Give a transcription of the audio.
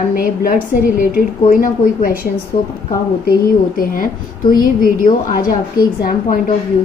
में ब्लड से रिलेटेड कोई ना कोई क्वेश्चंस तो पक्का होते ही होते हैं। तो ये वीडियो आज आपके exam point of view.